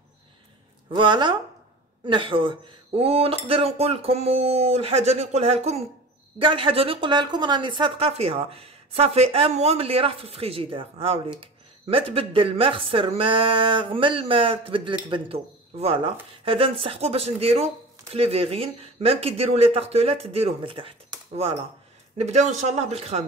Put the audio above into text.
Voilà، نحوه. ونقدر نقول لكم، والحاجة اللي نقولها لكم، كاع الحاجة اللي نقولها لكم راني صادقة فيها. Ça fait un mois ملي راه في الفريجيدير، هاوليك ما تبدل ما خسر ما غمل ما تبدلت بنتو. Voilà، هذا نسحقو باش نديرو في les verrines، même كي ديروا les tartelettes ديروه من تحت. Voilà، نبداو ان شاء الله بالكريم.